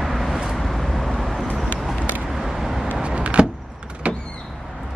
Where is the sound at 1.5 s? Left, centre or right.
Left.